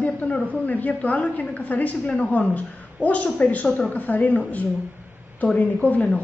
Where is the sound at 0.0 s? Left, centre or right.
Left.